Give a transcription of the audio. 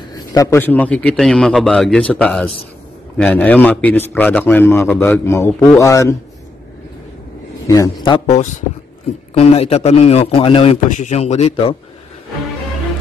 Tapos makikita nyo mga kabag dyan sa taas. Yan, ayun mga finished product na yan mga kabag, mga upuan. Yan. Tapos, kung naitatanong nyo kung ano yung posisyon ko dito,